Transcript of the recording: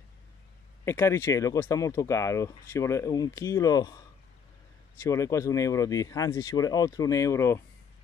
È caricello, costa molto caro, ci vuole un chilo, ci vuole quasi un euro di, anzi ci vuole oltre un euro.